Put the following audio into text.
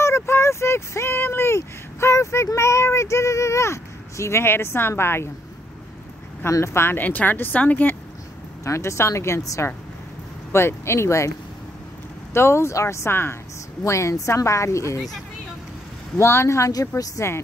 The perfect family, perfect marriage, da, da, da, da. She even had a son by him. Come to find and turned the son against her. But anyway, those are signs when somebody is 100%